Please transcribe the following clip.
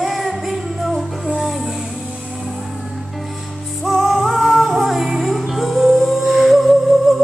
There be no crying for you.